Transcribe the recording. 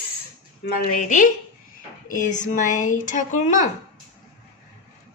My lady is my Thakurma.